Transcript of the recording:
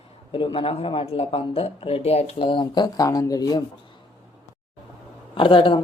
ഒരു മനോഹരമായിട്ടുള്ള പന്ത് റെഡി ആയിട്ടുള്ളത് നമുക്ക് കാണാൻ കഴിയും. അടുത്തതായിട്ട്.